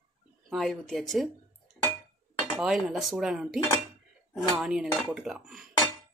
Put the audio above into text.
Oil ஊற்றியாச்சு. Oil நல்லா சூடானோட்டி நம்ம ஆனியன் எல்லாம் போட்டுக்கலாம்.